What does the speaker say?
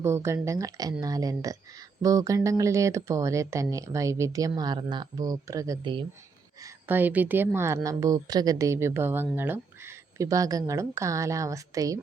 ഭൂഖണ്ഡങ്ങൾ എന്നാലെന്ത്? ഭൂഖണ്ഡങ്ങളിലേതുപോലെ തന്നെ വൈവിധ്യമാർന്ന ഭൂപ്രകൃതി വിഭാഗങ്ങളും കാലാവസ്ഥയും.